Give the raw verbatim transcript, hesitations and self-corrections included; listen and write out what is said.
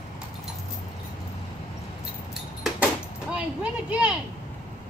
I win again!